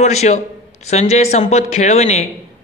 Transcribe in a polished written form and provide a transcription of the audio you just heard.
वर्ष, संजय संपत खेळवणे.